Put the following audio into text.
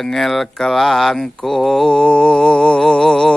Angel kelangkung.